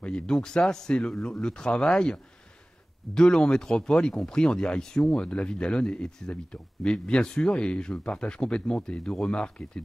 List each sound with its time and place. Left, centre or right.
0.0 s speech: centre